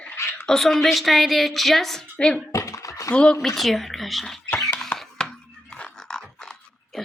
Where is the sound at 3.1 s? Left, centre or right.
Left.